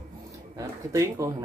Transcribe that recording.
Đó, cái tiếng của thằng.